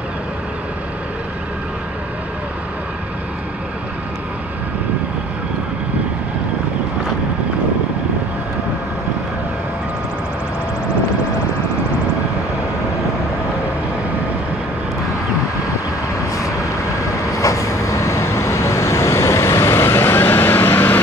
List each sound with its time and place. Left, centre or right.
17.1 s vehicle: left